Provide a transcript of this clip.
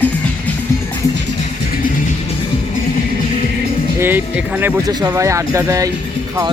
এই এখানে বসে সবাই আড্ডা দেয়, খাওয়া।